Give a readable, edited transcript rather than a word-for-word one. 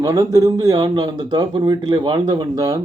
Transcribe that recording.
மனம் திரும்பி அந்த தகப்பன் வீட்டிலே வாழ்ந்தவன் தான்.